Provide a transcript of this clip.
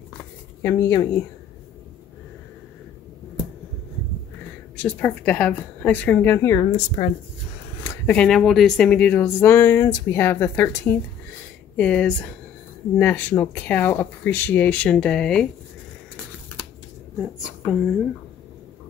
Yummy, yummy. Which is perfect to have ice cream down here on this spread. Okay, now we'll do Sammy Doodle Designs. We have the 13th is National Cow Appreciation Day. That's fun.